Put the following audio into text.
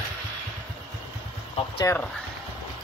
Tokcer.